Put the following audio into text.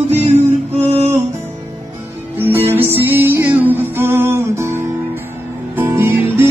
Beautiful, I never seen you before. You.